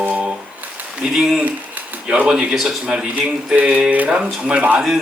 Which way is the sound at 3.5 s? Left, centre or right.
Right.